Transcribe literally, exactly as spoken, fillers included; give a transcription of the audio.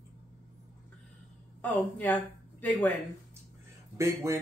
Oh, yeah. Big win. Big win.